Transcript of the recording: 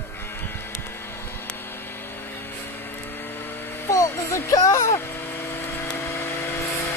Fuck, there's a car!